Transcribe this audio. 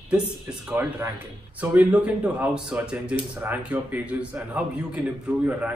This is called ranking. So we'll look into how search engines rank your pages and how you can improve your ranking.